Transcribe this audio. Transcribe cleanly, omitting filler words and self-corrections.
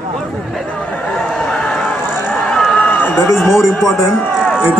That is more important.